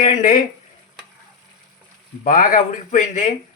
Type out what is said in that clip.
అండి, బాగా ఉడికిపోయింది.